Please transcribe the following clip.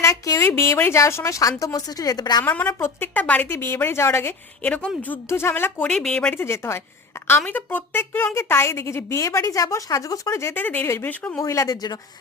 না কেউই বিয়ে বাড়ি যাওয়ার সময় শান্ত মস্তিষ্কে যেতে পারে। আমার মনে হয় প্রত্যেকটা বাড়িতে বিয়ে বাড়ি যাওয়ার আগে এরকম যুদ্ধ ঝামেলা করেই বিয়ে বাড়িতে যেতে হয়। আমি তো প্রত্যেকজনকে তাই দেখি যে বিয়ে বাড়ি যাবো সাজগোজ করে যেতে যেতে দেরি হয়, বিশেষ করে মহিলাদের জন্য।